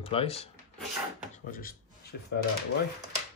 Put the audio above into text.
Place. So I'll just shift that out of the way.